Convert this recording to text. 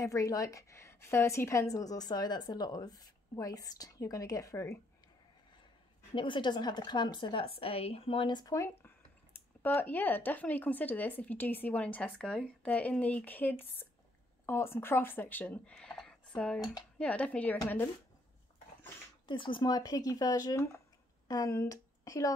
Every like 30 pencils or so, that's a lot of waste you're going to get through. And it also doesn't have the clamp, so that's a minus point. But yeah, definitely consider this if you do see one in Tesco. They're in the kids' arts and crafts section. So yeah, I definitely do recommend them. This was my piggy version, and he